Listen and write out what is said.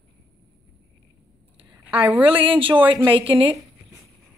I really enjoyed making it.